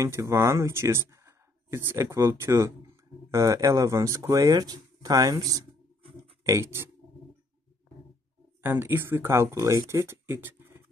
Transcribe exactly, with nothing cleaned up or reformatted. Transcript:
twenty-one, which is it's equal to uh, eleven squared times eight. And if we calculate it, it